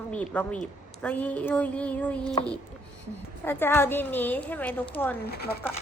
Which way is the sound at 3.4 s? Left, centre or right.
Centre.